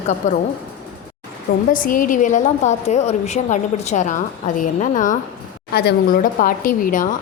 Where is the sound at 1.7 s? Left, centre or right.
Left.